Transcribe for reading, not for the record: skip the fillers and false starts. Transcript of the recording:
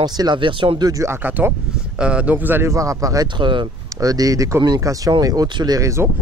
Lancé la version 2 du hackathon. Donc vous allez voir apparaître des communications et autres sur les réseaux.